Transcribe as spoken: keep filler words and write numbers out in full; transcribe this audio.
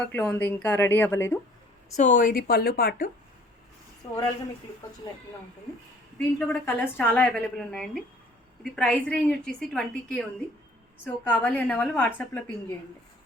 వర్క్లో ఉంది, ఇంకా రెడీ అవ్వలేదు. సో ఇది పళ్ళు పార్ట్. సో ఓవరాల్గా మీకు లుక్ వచ్చి ఇలా ఉంటుంది. దీంట్లో కూడా కలర్స్ చాలా అవైలబుల్ ఉన్నాయండి. ఇది ప్రైస్ రేంజ్ వచ్చేసి ట్వంటీ కే ఉంది. సో కావాలి అన్న వాళ్ళు వాట్సాప్లో పింగ్ చేయండి.